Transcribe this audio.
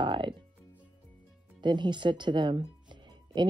Then he said to them,